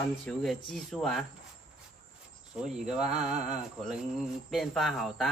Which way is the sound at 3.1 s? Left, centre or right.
Centre.